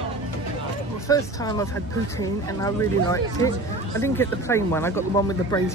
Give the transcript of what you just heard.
Well, first time I've had poutine and I really liked it. I didn't get the plain one, I got the one with the braised